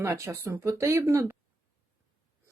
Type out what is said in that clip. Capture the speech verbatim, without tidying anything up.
Вона часом потрібна.